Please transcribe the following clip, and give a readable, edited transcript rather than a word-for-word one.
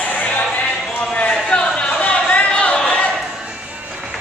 Come on, man. Come on, man.